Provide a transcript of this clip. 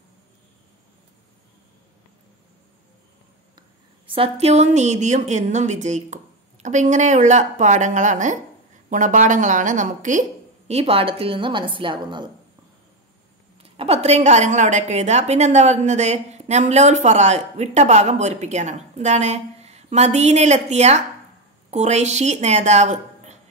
സത്യവും നീതിയും എന്നും വിജയിക്കും. അപ്പം ഇങ്ങനെയുള്ള പാഠങ്ങളാണ്, ഗുണപാഠങ്ങളാണ് നമുക്ക് ഈ പാഠത്തിൽ നിന്ന് മനസ്സിലാകുന്നത്. അപ്പം അത്രയും കാര്യങ്ങൾ അവിടെയൊക്കെ എഴുതുക. പിന്നെന്താ പറയുന്നത്? നംലോൽ ഫറാ, വിട്ട ഭാഗം പൂരിപ്പിക്കാനാണ്. എന്താണ്? മദീനയിലെത്തിയ ഖുറൈശി നേതാവ്.